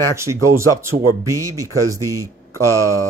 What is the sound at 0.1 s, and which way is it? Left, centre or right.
Speech, centre.